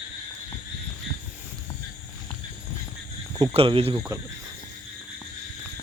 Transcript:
కుక్కలు, వీధి కుక్కలు.